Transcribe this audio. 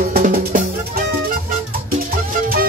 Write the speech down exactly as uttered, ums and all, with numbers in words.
(no speech)